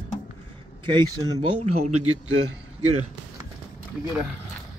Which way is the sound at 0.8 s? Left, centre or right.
Centre.